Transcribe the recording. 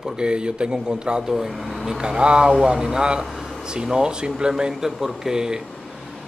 Porque yo tengo un contrato en Nicaragua ni nada, sino simplemente porque